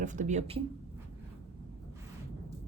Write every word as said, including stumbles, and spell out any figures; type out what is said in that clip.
Tarafı da bir yapayım.